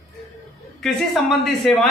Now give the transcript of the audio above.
कृषि संबंधी सेवाएं।